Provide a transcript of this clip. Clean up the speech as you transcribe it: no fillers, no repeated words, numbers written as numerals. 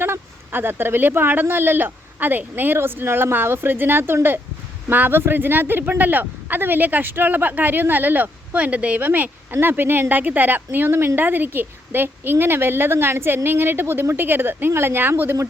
അതത്ര വലിയ പാടൊന്നും അല്ലല്ലോ. അതെ, നെയ് റോസ്റ്റിനുള്ള മാവ് ഫ്രിഡ്ജിനകത്തുണ്ട്. മാവ് ഫ്രിഡ്ജിനകത്തിരിപ്പുണ്ടല്ലോ. അത് വലിയ കഷ്ടമുള്ള കാര്യമൊന്നും അല്ലല്ലോ. ഓ എന്റെ ദൈവമേ, എന്നാൽ പിന്നെ ഉണ്ടാക്കി തരാം, നീ ഒന്നും മിണ്ടാതിരിക്കേ. ദേ ഇങ്ങനെ വല്ലതും കാണിച്ച് എന്നെ ഇങ്ങനെ ഇട്ട് ബുദ്ധിമുട്ടിക്കരുത്. നിങ്ങളെ ഞാൻ.